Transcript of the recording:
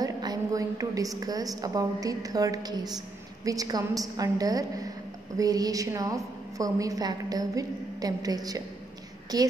I am going to discuss about the third case, which comes under variation of Fermi factor with temperature. Case